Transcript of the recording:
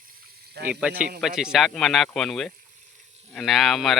એ પછી શાકમાં નાખવાનું હે. અને આ અમારા.